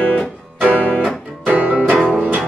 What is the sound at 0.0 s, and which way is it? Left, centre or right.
Music, centre.